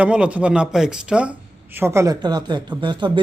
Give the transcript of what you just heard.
অথবা নাপা এক্সট্রা, সকালে একটা রাতে একটা। ব্যথা।